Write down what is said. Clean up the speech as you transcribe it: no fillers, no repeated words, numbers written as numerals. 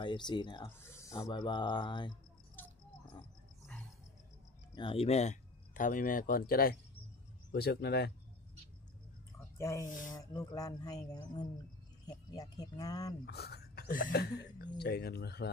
FC ນະ. ເອົາ ບາຍບາຍ. ອີແມ່ ຖາມອີແມ່ກ່ອນ ຈະໄດ້ຮູ້ສຶກແນວໃດ? ຂອບໃຈລູກຫຼານໃຫ້ເງິນເຮັດວຽກເຮັດງານ. ຂອບໃຈເງິນລູກຫຼ